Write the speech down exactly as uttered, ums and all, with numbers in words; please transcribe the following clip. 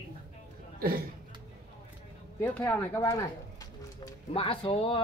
Tiếp theo này các bác này, mã số.